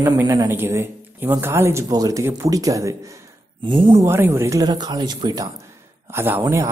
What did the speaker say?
எண்ணம் என்ன நினைக்கிது, இவன் காலேஜ் போகிறதுக்கே பிடிக்காது, 3 வாரம் இவன் ரெகுலராக காலேஜ் போயிட்டான், அதை அவனே.